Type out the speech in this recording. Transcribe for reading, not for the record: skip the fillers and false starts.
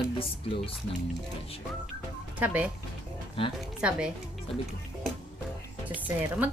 Mag-disclose ng presyo. Sabi? Ha? Sabi? Sabi ko. Zero.